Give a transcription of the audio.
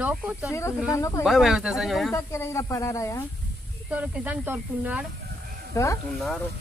Locos, Sí, los que están locos. Vaya, vaya usted, señor, ya. Usted quiere ir a parar allá. Todos los que están tortunados. ¿Ah? Tortunaro.